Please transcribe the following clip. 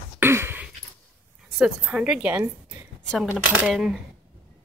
So it's 100 yen. So I'm gonna put in.